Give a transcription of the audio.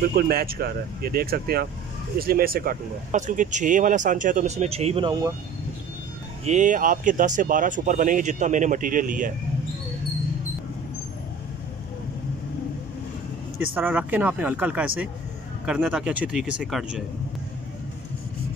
बिल्कुल मैच कर रहा है, ये देख सकते हैं आप, इसलिए मैं इसे काटूंगा। बस क्योंकि 6 वाला सांचा है तो मैं इसमें 6 ही बनाऊंगा। ये आपके 10 से 12 सुपर बनेंगे जितना मैंने मटेरियल लिया है। इस तरह रख के ना आपने हल्का हल्का ऐसे करना है ताकि अच्छे तरीके से कट जाए।